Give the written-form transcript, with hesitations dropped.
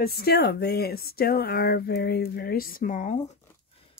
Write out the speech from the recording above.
But still, they still are very, very small.